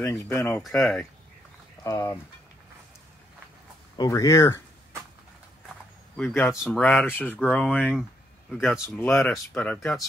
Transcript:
Everything's been okay. Over here, we've got some radishes growing. We've got some lettuce, but I've got